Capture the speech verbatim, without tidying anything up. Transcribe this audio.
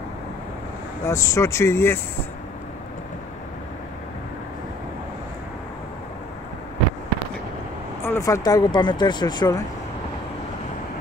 Las ocho y diez. No le falta algo para meterse el sol, ¿eh?